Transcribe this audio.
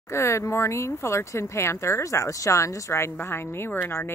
Good morning, Fullerton Panthers. That was Sean just riding behind me. We're in our